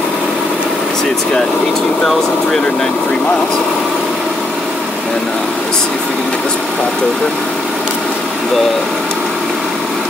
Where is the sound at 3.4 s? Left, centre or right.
Centre.